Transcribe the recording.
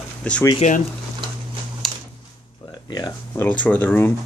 this weekend. But yeah, little tour of the room.